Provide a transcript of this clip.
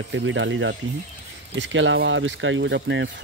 भी डाली जाती हैं। इसके अलावा आप इसका यूज अपने।